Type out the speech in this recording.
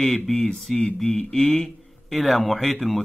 B C D E إلى محيط.